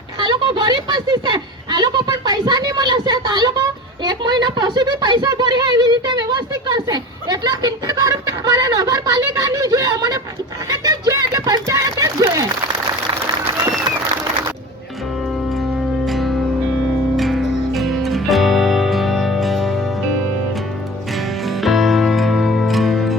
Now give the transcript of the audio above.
આ લોકો ગરીબ વસ્તી છે, આ લોકો પણ પૈસા નહીં મળે છે તો આ લોકો એક મહિના પછી બી પૈસા ભરી એવી રીતે વ્યવસ્થિત કરશે. એટલે વિનંતી કરું કે અમારે નગરપાલિકાની જોઈએ, અમને પંચાયત જ જોઈએ, એટલે પંચાયત જ જોઈએ.